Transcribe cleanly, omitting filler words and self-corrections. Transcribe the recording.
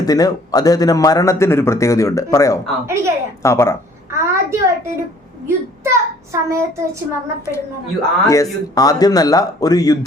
അദ്ദേഹത്തിന്റെ മരണത്തിനൊരു പ്രത്യേകതയുണ്ട്, പറയാമോ? എനിക്കറിയാം. ആ, പറ. ആദ്യമായിട്ടൊരു യുദ്ധ സമയത്ത് വെച്ച് മരണപ്പെടുന്നതാണ്. യെസ്, ആദ്യം എന്നല്ല, ഒരു യുദ്ധ.